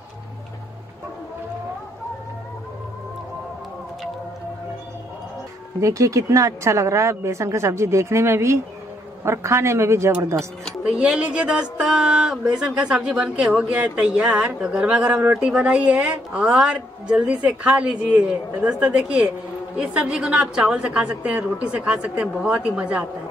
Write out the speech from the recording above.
देखिए कितना अच्छा लग रहा है बेसन का सब्जी देखने में भी और खाने में भी जबरदस्त। तो ये लीजिए दोस्तों, बेसन का सब्जी बनके हो गया है तैयार। तो गर्मा गर्म रोटी बनाइए और जल्दी से खा लीजिए। तो दोस्तों देखिए, इस सब्जी को ना आप चावल से खा सकते हैं, रोटी से खा सकते हैं, बहुत ही मजा आता है।